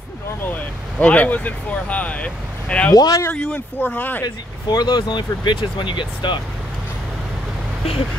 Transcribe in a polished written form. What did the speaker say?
Normally. Okay. I was in 4 high. And I was Why are you in 4 high? Because 4 low is only for bitches when you get stuck.